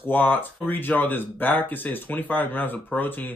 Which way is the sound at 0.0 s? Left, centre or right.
Left.